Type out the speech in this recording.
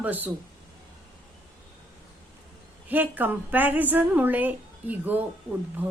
बसू? हे कम्पॅरिझनमुळे इगो उद्भव.